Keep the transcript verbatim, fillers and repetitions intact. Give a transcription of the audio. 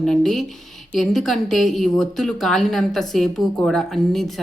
ఉండండి. ఎందుకంటే ఈ ఒత్తులు కాలినంతసేపు కూడా అన్ని.